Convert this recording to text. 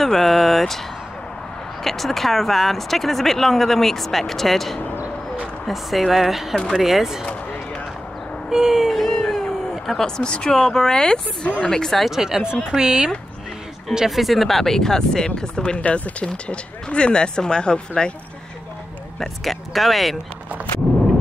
The road. Get to the caravan. It's taken us a bit longer than we expected. Let's see where everybody is. I bought some strawberries. I'm excited, and some cream. And Jeffrey's in the back, but you can't see him because the windows are tinted. He's in there somewhere, hopefully. Let's get going.